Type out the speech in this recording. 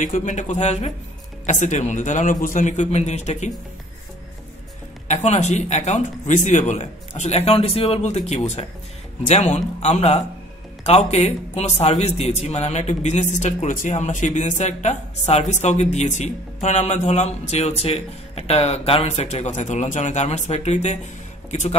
ইকুইপমেন্টটা কোথায় আসবে? অ্যাসেটের মধ্যে। তাহলে আমরা বুঝলাম ইকুইপমেন্ট জিনিসটা কি। এখন আসি অ্যাকাউন্ট রিসিভেবলে। আসলে অ্যাকাউন্ট রিসিভেবল বলতে কি বোঝায়? যেমন আমরা কাউকে কোনো সার্ভিস দিয়েছি, মানে আমরা একটা বিজনেস স্টার্ট করেছি, আমরা সেই বিজনেসে একটা সার্ভিস কাউকে দিয়েছি। ধরেন আমরা ধরলাম যে হচ্ছে একটা গার্মেন্টস ফ্যাক্টরির কথাই ধরলাম, যে আমরা গার্মেন্টস ফ্যাক্টরিতে কিছু